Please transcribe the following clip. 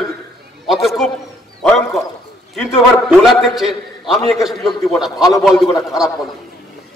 অতএব খুব ভয়ঙ্কর। কিন্তু এবার বোলার দেখছে আমি একে সুযোগ দিব না, ভালো বল দিব না, খারাপ বল দিব।